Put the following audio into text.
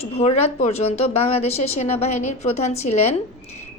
ভোররাত পর্যন্ত বাংলাদেশের সেনাবাহিনীর প্রধান ছিলেন।